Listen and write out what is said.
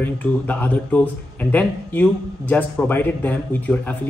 To the other tools, and then you just provided them with your affiliate.